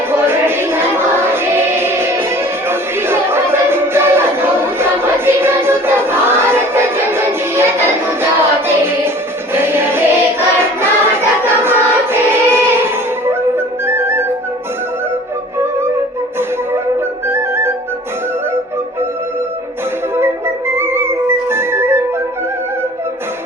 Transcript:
ಕೊರಳಿನ ಮಾಲೆ. ಕಪಿಲ ಪತಂಜಲ ಗೌತಮ ಜಿನನುತ ಭಾರತ ಜನನಿಯ ತನುಜಾತೆ, ಜಯ ಹೇ ಕರ್ನಾಟಕ ಮಾತೆ.